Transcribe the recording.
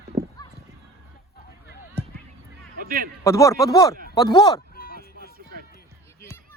Один. Подбор, подбор, подбор! Пас, пас шукай.